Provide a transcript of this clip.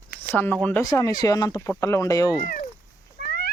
సన్నగుండే స్వామి, చేనంత పుట్టలు ఉండయో.